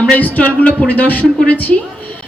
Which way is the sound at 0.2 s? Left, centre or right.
Left.